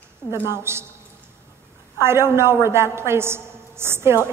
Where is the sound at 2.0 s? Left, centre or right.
Right.